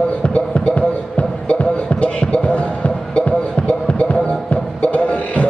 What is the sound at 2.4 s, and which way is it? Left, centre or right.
Basketball bounce, left.